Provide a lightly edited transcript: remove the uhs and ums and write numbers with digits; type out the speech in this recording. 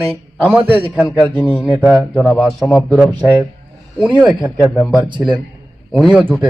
আমাদের এখানকার যিনি নেতা জনাব আসম আব্দুর রব সাহেব, উনিও এখানকার মেম্বার ছিলেন, উনিও জোটের।